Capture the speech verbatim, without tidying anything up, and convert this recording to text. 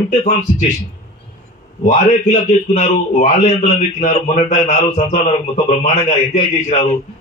Forms ఇచ్చేసి వారే fill up చేసుకున్నారు, వాళ్ళే యంత్రం ఎక్కినారు. మొన్నటిదాకా నాలుగు సంవత్సరాల వరకు మొత్తం బ్రహ్మాండంగా ఎంజాయ్ చేసినారు.